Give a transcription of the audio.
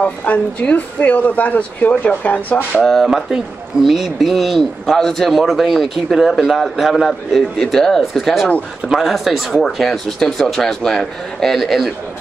And do you feel that that has cured your cancer? I think me being positive, motivating, and keep it up and not having that, it does. Because cancer, I have stage 4 cancer, stem cell transplant, and.